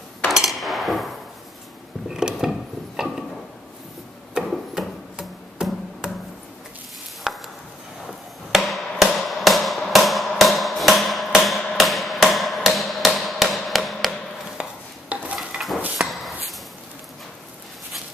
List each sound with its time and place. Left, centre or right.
0.3 s hammer: centre
2.0 s mechanisms: centre
4.5 s music: centre
7.3 s chop: centre
8.5 s music: centre
14.6 s a sound: centre
15.3 s dishes: centre
16.0 s a sound: centre